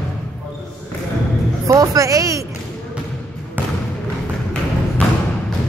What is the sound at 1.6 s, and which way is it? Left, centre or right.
Speech, right.